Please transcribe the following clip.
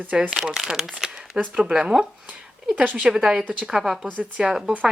Jest polska, więc bez problemu. I też mi się wydaje to ciekawa pozycja, bo fajnie.